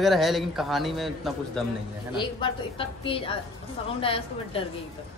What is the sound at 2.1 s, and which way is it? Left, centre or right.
A woman's voice, centre.